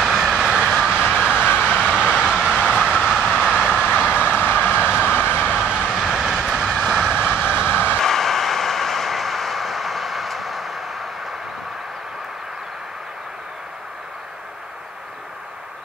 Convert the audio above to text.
(no speech)